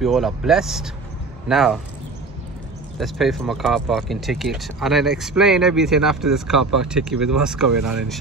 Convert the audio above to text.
You all are blessed. Now, let's pay for my car parking ticket and I'll explain everything after this car park ticket with what's going on.